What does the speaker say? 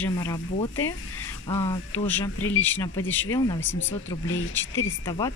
Режима работы тоже прилично подешевел на 800 рублей. 400 ватт.